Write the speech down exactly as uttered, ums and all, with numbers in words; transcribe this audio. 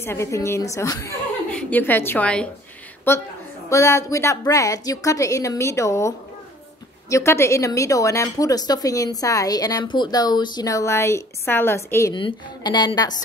Everything in, so you can try. But but uh, with that bread, you cut it in the middle. You cut it in the middle and then put the stuffing inside and then put those, you know, like salads in, and then that's.